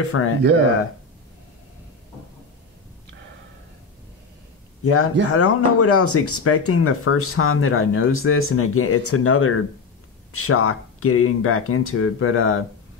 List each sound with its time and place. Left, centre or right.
0.1 s speech: left
4.8 s speech: left